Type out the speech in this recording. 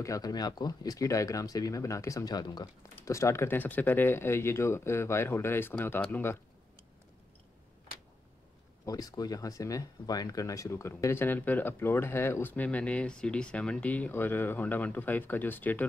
के आखिर में आपको इसकी डायग्राम से भी मैं बना के समझा दूंगा। तो स्टार्ट करते हैं। सबसे पहले ये जो वायर होल्डर है इसको मैं उतार लूँगा और इसको यहाँ से मैं वाइंड करना शुरू करूँगा। मेरे चैनल पर अपलोड है, उसमें मैंने CD70 और Honda 125 का जो स्टेटर।